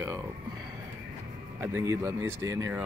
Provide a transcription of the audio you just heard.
I think he'd let me stand here.